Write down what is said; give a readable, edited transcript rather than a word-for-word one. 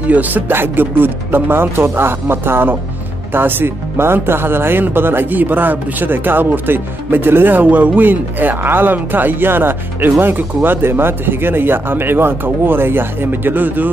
Iyo saddex gabdhood, dhammaantood ah mataano. Taasi maanta hadalhayn badan ayay baraha bulshada ka abuurtay. Majaladaha waaweyn ee caalamka ayaana ciwaanka koowaad ee maanta xiganaya ama ciwaanka ugu horeeya ee majaladu.